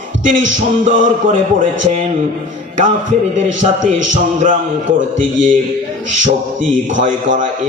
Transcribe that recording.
তিনি সুন্দর করে বলেছেন, কাফেরদের সাথে সংগ্রাম করতে গিয়ে শক্তি ক্ষয় করা।